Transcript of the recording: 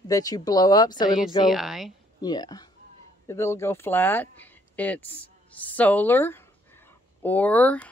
That you blow up so it'll go. LUCI. Yeah. It'll go flat. It's solar or